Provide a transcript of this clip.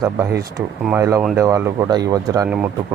బహిష్టు మైల ఉండే వాళ్ళు కూడా ఈ వజ్రాన్ని.